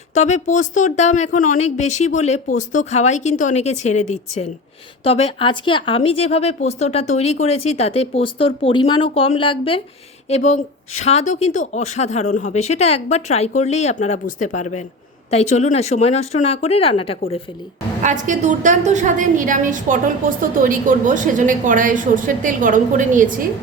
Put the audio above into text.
তবে পোস্তর দাম এখন অনেক বেশি বলে পোস্ত খাওয়াই কিন্তু অনেকে ছেড়ে দিচ্ছেন। তবে আজকে আমি যেভাবে পোস্তটা তৈরি করেছি তাতে পোস্তর পরিমাণও কম লাগবে এবং স্বাদও কিন্তু অসাধারণ হবে, সেটা একবার ট্রাই করলেই আপনারা বুঝতে পারবেন। তাই চলুন আর সময় নষ্ট না করে রান্নাটা করে ফেলি। আজকে দুর্দান্ত স্বাদের নিরামিষ পটল পোস্ত তৈরি করব, সেজন্য কড়াইয়ে সর্ষের তেল গরম করে নিয়েছি।